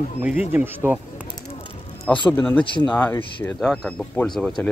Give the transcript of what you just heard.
Мы видим, что особенно начинающие, да, как бы пользователи.